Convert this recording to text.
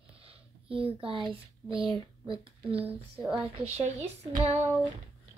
You guys there with me so I can show you snow.